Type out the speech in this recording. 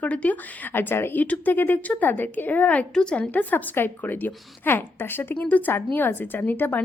করে দিও, আর যারা ইউটিউব থেকে দেখছো তাদেরকে একটু চ্যানেলটা সাবস্ক্রাইব করে দিও। হ্যাঁ, তার সাথে কিন্তু চাটনিও আছে, চাটনিটা।